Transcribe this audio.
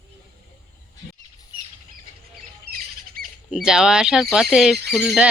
যাওয়া আসার পথে এই ফুলটা।